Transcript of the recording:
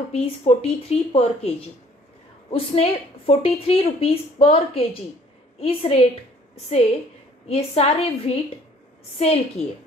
₹43 per kg। उसने 43 rupees पर KG इस रेट से ये सारे व्हीट सेल किए।